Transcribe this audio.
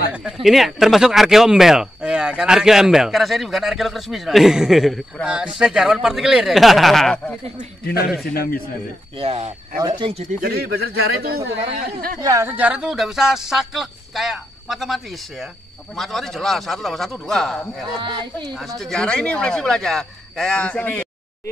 Ini termasuk arkeo embel. Ya, karena arkeo embel. Karena saya ini bukan arkeolog resmi sebenarnya. Sejarawan partikelir ya. Dinamis, dinamis nanti. Ya. Launching GTV. Jadi belajar sejarah itu, ya sejarah itu udah bisa saklek kayak matematis ya. Matematis jelas 1 tambah 1 2. Ya. Nah, sejarah ini fleksibel aja. Kayak ini.